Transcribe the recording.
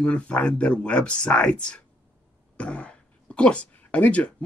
Even find their website. Of course, I need you.